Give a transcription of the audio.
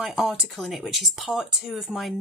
My article in it, which is part 2 of my